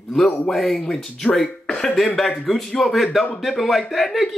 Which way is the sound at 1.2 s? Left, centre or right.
Left.